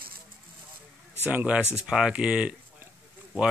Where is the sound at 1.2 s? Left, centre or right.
Right.